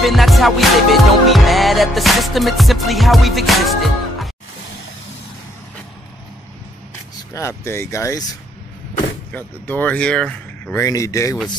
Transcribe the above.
And that's how we live it. Don't be mad at the system, it's simply how we've existed. Scrap day, guys. Got the door here. Rainy day with